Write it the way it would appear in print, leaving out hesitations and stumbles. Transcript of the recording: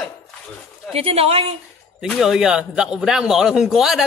Kia trên đầu anh. Tính rồi kìa, dậu đang bỏ là không có.